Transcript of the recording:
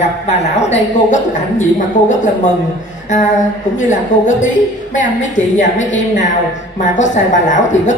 Gặp bà lão ở đây cô rất là hãnh diện mà cô rất là mừng, cũng như là cô góp ý mấy anh mấy chị và mấy em nào mà có xài bà lão thì góp.